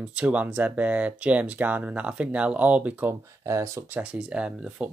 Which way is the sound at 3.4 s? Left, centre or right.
Right.